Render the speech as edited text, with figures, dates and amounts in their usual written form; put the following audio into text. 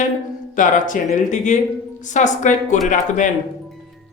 তারা চ্যানেলটিকে সাবস্ক্রাইব করে রাখবেন।